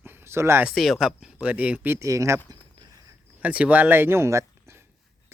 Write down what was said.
โซลาร์เซลล์ครับ เปิดเองปิดเองครับ คันสิว่าไล่ยุงก็